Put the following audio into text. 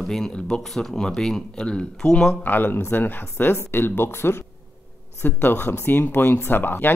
بين البوكسر وما بين البوما على الميزان الحساس. البوكسر 56.7، يعني.